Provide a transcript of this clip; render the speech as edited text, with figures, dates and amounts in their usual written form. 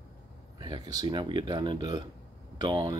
Yeah, I can see now we get down into dawn.